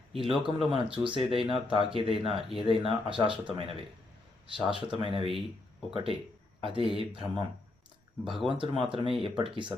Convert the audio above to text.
ఈ లోకంలో మనం చూసేదైనా తాకేదైనా ఏదైనా అశాశ్వతమైనవే. శాశ్వతమైనవి ఒకటే, అదే బ్రహ్మం. భగవంతుడు మాత్రమే ఎప్పటికీ.